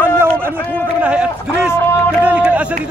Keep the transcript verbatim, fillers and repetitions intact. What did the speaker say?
لهم أن يكونوا ضمن هيئة التدريس، كذلك الأساتذة.